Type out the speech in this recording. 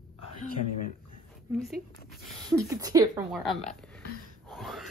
I can't even. You see? You can see it from where I'm at.